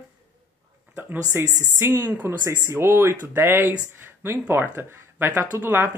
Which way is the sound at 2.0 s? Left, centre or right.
Right.